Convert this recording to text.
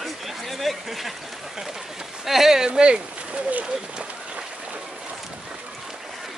Hey, Ming.